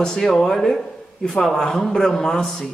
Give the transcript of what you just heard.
Você olha e fala Aham Brahmasmi,